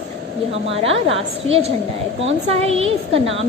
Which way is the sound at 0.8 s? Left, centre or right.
Right.